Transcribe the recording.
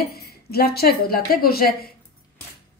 Dlaczego? Dlatego, że